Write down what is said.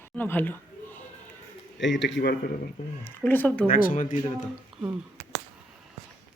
না, ভালো। এই এটা কি বার করে, বার করে না। ওগুলো সব দেবো। এক সময় দিয়ে দেবে তো। হুম।